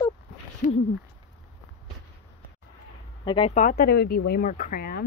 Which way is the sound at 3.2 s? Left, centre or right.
Centre.